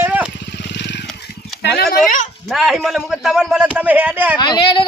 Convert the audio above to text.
તને મળ્યો? ના, અહીં મળે. મુકે તમને મળે, તમે હેડે. હા, લે.